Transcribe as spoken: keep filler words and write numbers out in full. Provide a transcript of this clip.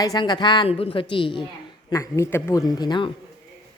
สังฆทานบุญเขาจีอีกน่ะมีแต่บุญพี่น้อง